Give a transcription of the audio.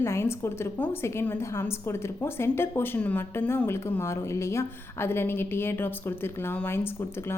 Lines கொடுத்துருப்போம், second வந்து ஹம்ஸ் கொடுத்துருப்போம். சென்டர் போர்ஷன் மட்டும்தான் உங்களுக்கு மாறும் இல்லையா? அதில் நீங்கள் டியர் ட்ராப்ஸ் கொடுத்துருக்கலாம், வைன்ஸ் கொடுத்துருக்கலாம்.